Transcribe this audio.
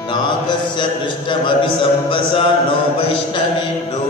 नागस्य पृष्ठमभिसंवसानो वैष्णवीं।